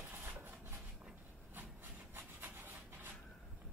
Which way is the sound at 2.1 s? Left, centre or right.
Right.